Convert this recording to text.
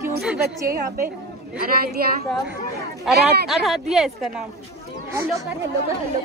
Cute सी बच्ची है यहाँ पे। आराध्या, आराध्या इसका नाम। हेलो कर, हेलो कर, हेलो।